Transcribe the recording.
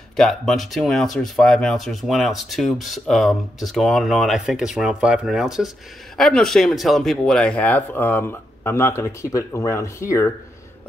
Got a bunch of 2 ounces, 5 ounces, 1 ounce tubes. Just go on and on. I think it's around 500 ounces. I have no shame in telling people what I have. I'm not going to keep it around here.